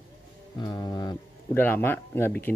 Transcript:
Udah lama nggak bikin.